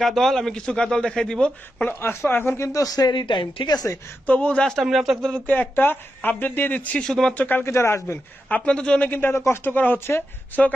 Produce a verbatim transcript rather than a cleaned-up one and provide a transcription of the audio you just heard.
গাদোয়াল, আমি কিছু গাদোয়াল দেখাই দিব। মানে এখন কিন্তু সেরি টাইম, ঠিক আছে? তবুও জাস্ট আমি আপনাদেরকে একটা আপডেট দিয়ে দিচ্ছি, শুধুমাত্র কালকে যারা আসবেন আপনাদের জন্য কিন্তু এত কষ্ট করা হচ্ছে। সো।